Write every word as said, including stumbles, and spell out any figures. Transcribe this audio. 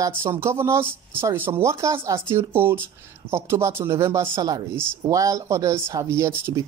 That some governors, sorry, some workers are still owed October to November salaries, while others have yet to be.